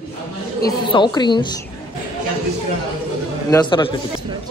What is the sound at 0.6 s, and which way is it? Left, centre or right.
Speech, centre.